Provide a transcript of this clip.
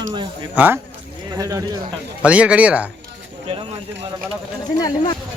17 కడిగారా?